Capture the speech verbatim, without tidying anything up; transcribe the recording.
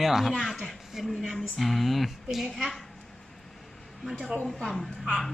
เนี่ยเหรอครับ มีนาจ้ะเป็นมีนาเมษา อืม เป็นไงคะ มันจะกลมกล่อม ค่ะ